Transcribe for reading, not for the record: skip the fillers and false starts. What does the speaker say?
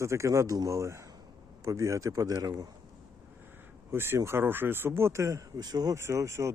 Все-таки надумали побігати по дереву. Усім хорошої суботи, усього, всього, всього.